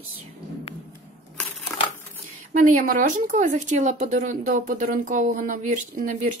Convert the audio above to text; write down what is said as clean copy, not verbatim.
У мене є мороженко, я захотіла до подарункового набірчика.